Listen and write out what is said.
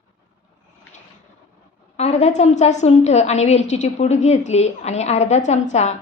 अर्धा चमचा सुंठ आणि वेलचीची पूड घेतली आणि अर्धा चमचा.